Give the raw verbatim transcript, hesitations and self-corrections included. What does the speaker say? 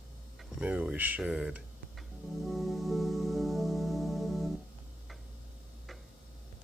Maybe we should.